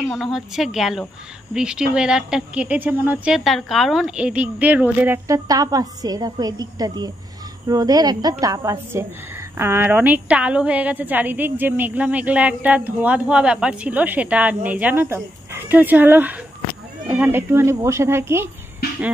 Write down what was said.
মনে হচ্ছে গেল, বৃষ্টির ওয়েদারটা কেটেছে মনে হচ্ছে, তার কারণ এদিক দিয়ে রোদের একটা তাপ আসছে। দেখো এদিকটা দিয়ে রোদের একটা তাপ আসছে, আর অনেকটা আলো হয়ে গেছে চারিদিক। যে মেঘলা মেঘলা একটা ধোয়া ধোয়া ব্যাপার ছিল সেটা আর নেই, জানো তো। তো চলো এখানটা একটুখানি বসে থাকি।